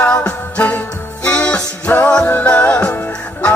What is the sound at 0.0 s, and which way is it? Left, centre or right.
Music, centre.